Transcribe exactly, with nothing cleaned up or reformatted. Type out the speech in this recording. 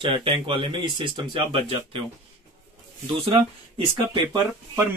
Tank वाले में इस सिस्टम से आप बच जाते हो। दूसरा, इसका पेपर पर।